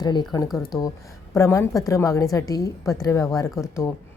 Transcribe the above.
लेखन करतो, प्रमाणपत्र मागणीसाठी पत्रव्यवहार करतो.